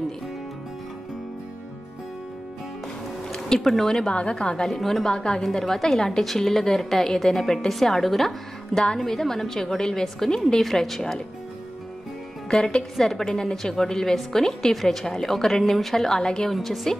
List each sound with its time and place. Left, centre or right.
3.3 s music: centre
3.6 s a woman's voice: centre
4.1 s a woman's voice: left
4.6 s a woman's voice: centre
5.0 s a woman's voice: centre
5.4 s a woman's voice: centre
12.4 s a woman's voice: centre